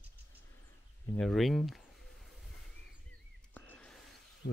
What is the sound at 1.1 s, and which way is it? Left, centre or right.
Speech, centre.